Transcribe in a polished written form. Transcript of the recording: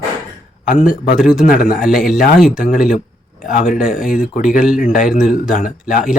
അന്ന് ബദർ യുദ്ധം നടന്ന അല്ല എല്ലാ യുദ്ധങ്ങളിലും അവരുടെ ഇത് കൊടികളിൽ ഉണ്ടായിരുന്ന ഇതാണ് ലാ.